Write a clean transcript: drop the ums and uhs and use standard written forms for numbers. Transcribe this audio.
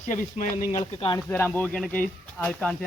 വിസ്മയം നിങ്ങൾക്ക് കാണിച്ചു തരാൻ പോവുകയാണ് ഗൈസ്. അത് കാണിച്ചു.